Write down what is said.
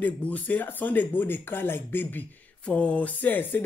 Igboho, say Sunday Igboho dey cry like baby for cell, say.